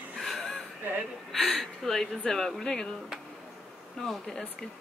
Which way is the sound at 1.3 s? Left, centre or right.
Centre.